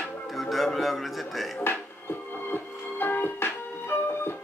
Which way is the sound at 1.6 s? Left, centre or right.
Left.